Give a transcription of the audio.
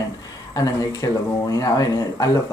And then they kill them all, you know what I mean? I love that.